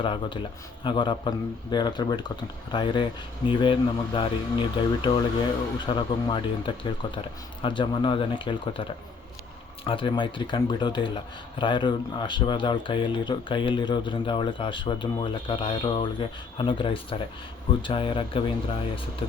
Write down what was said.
ಆಗೋದಿಲ್ಲ. ಆಗ ಅವರಪ್ಪ ದೇವ್ರ ಹತ್ರ ಬೇಡ್ಕೊತಾನೆ, ರಾಯರೇ ನೀವೇ ನಮಗೆ ದಾರಿ, ನೀವು ದಯವಿಟ್ಟು ಅವಳಿಗೆ ಹುಷಾರಾಗೋಂಗೆ ಮಾಡಿ ಅಂತ ಕೇಳ್ಕೊತಾರೆ. ಅಜ್ಜಮ್ಮನೂ ಅದನ್ನೇ ಕೇಳ್ಕೊತಾರೆ. ಆದರೆ ಮೈತ್ರಿ ಕಣ್ಣು ಬಿಡೋದೇ ಇಲ್ಲ. ರಾಯರು ಆಶೀರ್ವಾದ ಅವಳ ಕೈಯಲ್ಲಿರೋದ್ರಿಂದ ಅವಳಿಗೆ ಆಶೀರ್ವಾದದ ಮೂಲಕ ರಾಯರು ಅವಳಿಗೆ ಅನುಗ್ರಹಿಸ್ತಾರೆ. ಪೂಜ್ಯಾಯ ರಾಘವೇಂದ್ರಾಯ ಸತ್ಯ.